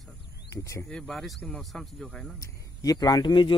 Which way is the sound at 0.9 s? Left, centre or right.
Centre.